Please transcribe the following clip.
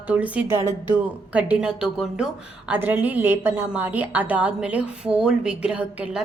ತುಳಸಿ ದಳದ್ದು ಕಡ್ಡಿನ ತಗೊಂಡು ಅದರಲ್ಲಿ ಲೇಪನ ಮಾಡಿ, ಅದಾದಮೇಲೆ ಫೋಲ್ ವಿಗ್ರಹಕ್ಕೆಲ್ಲ.